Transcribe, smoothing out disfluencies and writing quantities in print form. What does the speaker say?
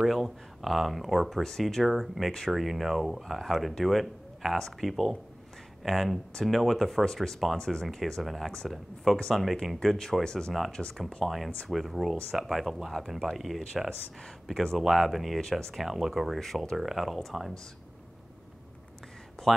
Or procedure, make sure you know how to do it, ask people, and to know what the first response is in case of an accident. Focus on making good choices, not just compliance with rules set by the lab and by EHS, because the lab and EHS can't look over your shoulder at all times.